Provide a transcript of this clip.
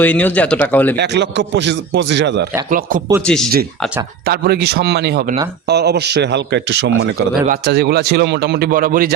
এই নিউজ যে এত টাকা হলে 1,25,000। 1,25,000। জি। আচ্ছা, তারপরে কি সম্মানই হবে না? অবশ্যই হালকা একটু সম্মানী করা যাবে। বাচ্চা যেগুলা ছিল মোটামুটি বরাবরই।